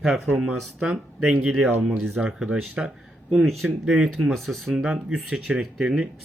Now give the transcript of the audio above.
Performanstan dengeli almalıyız arkadaşlar. Bunun için denetim masasından güç seçeneklerini